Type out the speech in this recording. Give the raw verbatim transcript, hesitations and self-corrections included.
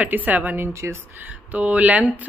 Thirty seven inches. तो length.